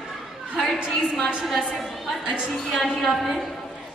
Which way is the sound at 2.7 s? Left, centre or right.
Centre.